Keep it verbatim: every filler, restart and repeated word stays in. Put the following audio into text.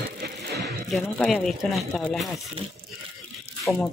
Yo nunca había visto unas tablas así, como